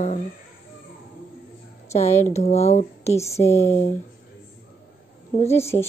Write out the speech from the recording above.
চায়ের ধোঁয়া উঠতিছে, বুঝেছিস?